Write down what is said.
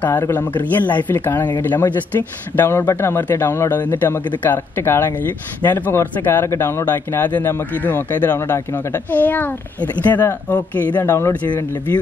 കാറുകൾ നമുക്ക് റിയൽ ലൈഫിൽ കാണാൻ കഴിയില്ല. നമ്മൾ just download button അമർത്തിയാൽ ഡൗൺലോഡ് ആവും. എന്നിട്ട് നമുക്കിത് കറക്റ്റ് കാണാൻ കഴിയും. ഞാനിപ്പോൾ കുറച്ച് കാറൊക്കെ ഡൗൺലോഡ് ആക്കി. ആദ്യം നമുക്ക് ഇത് നോക്കാം, ഇത് ഡൗൺലോഡ് ആക്കി നോക്കട്ടെ. ഇതേതാ? ഓക്കെ, ഇത് ഡൗൺലോഡ് ചെയ്ത് കണ്ടില്ലേ, വ്യൂ.